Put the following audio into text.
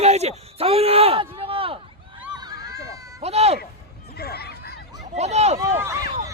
가야지. 상훈아! 준영아! 받아! 받아!